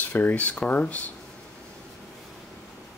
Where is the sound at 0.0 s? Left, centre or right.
Left.